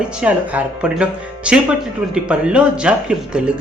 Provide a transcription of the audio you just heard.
పరిచయాలు ఏర్పడడం, చేపట్టినటువంటి పనుల్లో జాప్యం తొలగి.